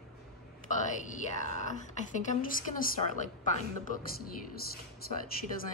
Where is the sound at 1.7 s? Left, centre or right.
Left.